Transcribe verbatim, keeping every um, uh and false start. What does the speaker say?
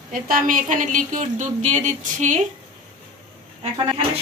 এটা আমি এখানে লিকুইড দুধ দিয়ে দিচ্ছি। এখন এখানে।